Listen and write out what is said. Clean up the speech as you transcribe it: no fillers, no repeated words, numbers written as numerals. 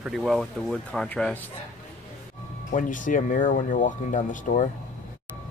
Pretty well with the wood contrast. When you see a mirror when you're walking down the store.